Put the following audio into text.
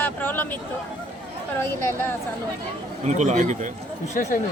Problem ಇತ್ತು, ಪರವಾಗಿಲ್ಲ, ಎಲ್ಲ ಸಾಲ್ವ್ ಆಗಿದೆ. ಅನುಕೂಲ ಆಗಿದೆ. ವಿಶೇಷ ಏನು?